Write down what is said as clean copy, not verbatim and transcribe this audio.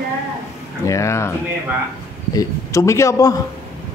Ya. Cumi, Pak. Cumi ki apa?